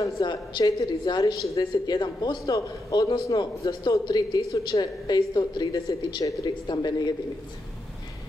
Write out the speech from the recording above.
Za 4,61%, odnosno za 103.534 stambene jedinice.